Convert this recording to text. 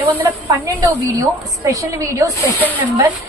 212వ video, special video, special number.